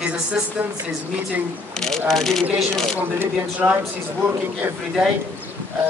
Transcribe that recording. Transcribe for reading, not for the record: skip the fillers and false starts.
His assistants, he's meeting delegations from the Libyan tribes, he's working every day.